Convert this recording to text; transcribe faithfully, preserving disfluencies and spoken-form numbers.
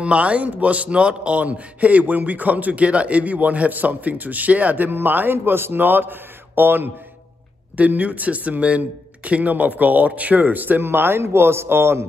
Mind was not on, hey, when we come together, everyone have something to share. The mind was not on the New Testament Kingdom of God church. The mind was on